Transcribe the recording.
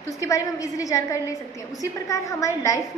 तो उसके बारे में हम इजीली जानकारी ले सकते हैं। उसी प्रकार हमारी लाइफ।